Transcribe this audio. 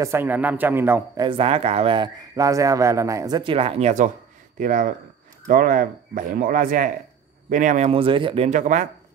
Xanh là 500.000 đồng. Đấy, giá cả về laser về lần này rất chi là hạ nhiệt rồi. Thì là đó là 7 mẫu laser bên em muốn giới thiệu đến cho các bác.